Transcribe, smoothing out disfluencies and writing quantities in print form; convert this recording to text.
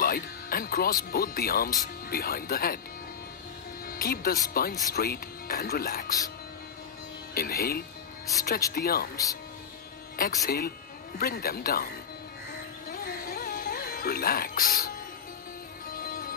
Wide and cross both the arms behind the head. Keep the spine straight and relax. Inhale, stretch the arms. Exhale, bring them down. Relax.